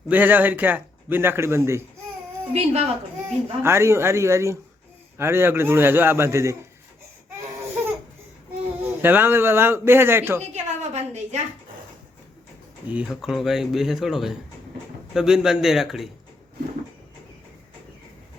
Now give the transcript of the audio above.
બે હજાર હરખ્યા બિન રાખડી બંધી. બિન બાબા કર દે, બિન બાબા. આરી આરી આરી આરી આગળ ધૂણે જો આ બાંધી દે. લે વા વા બે હજાર હેઠો. બિનને કે બાબા બાંધ દઈ જા. ઈ હખણો કઈ બે થોડો કઈ તો બિન બાંધી દે રાખડી.